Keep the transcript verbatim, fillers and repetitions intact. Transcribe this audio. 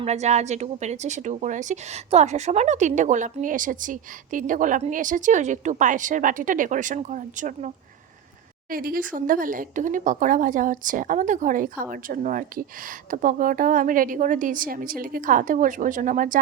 আমরা যা যেটুকু পেরেছি সেটুকু করেছি। তো আসার সময় না তিনটে গোলাপ নিয়ে এসেছি, তিনটে গোলাপ নিয়ে এসেছি ওই যে একটু পায়েসের বাটিটা ডেকোরেশন করার জন্য। এদিকে সন্ধ্যাবেলা একটুখানি পকোড়া ভাজা হচ্ছে আমাদের ঘরেই খাওয়ার জন্য আর কি। তো পকোড়াটাও আমি রেডি করে দিয়েছি, আমি ছেলেকে খাওয়াতে বসবো, ওই জন্য আমার যা।